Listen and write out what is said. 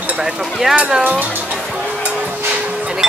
Bij Vapiano. En ik